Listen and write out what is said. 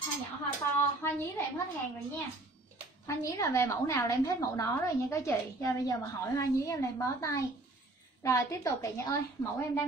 Hoa nhỏ hoa to, hoa nhí là em hết hàng rồi nha. Hoa nhí là về mẫu nào là em hết mẫu đó rồi nha các chị. Cho bây giờ mà hỏi hoa nhí em lại bó tay. Rồi tiếp tục cả nhà ơi, mẫu em đang.